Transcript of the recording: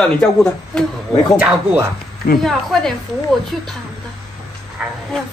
你照顾他，没空。照顾啊。哎呀，快点扶我去躺的。哎呀。